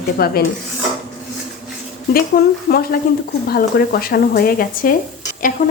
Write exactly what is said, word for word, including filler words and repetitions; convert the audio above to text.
পাবেন। দেখুন, মশলা কিন্তু খুব ভালো করে কষানো হয়ে গেছে। এখন।